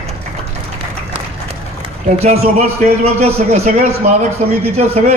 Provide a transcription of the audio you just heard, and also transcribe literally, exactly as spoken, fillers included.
त्यांच्यासोबत स्टेजवरच्या सगळ्या सगळ्या स्मारक समितीचे सगळे.